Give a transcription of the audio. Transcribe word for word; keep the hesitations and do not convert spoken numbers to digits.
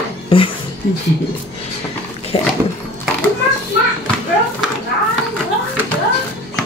Okay.